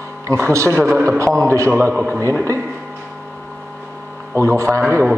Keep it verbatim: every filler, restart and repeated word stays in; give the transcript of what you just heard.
And consider that the pond is your local community, or your family, or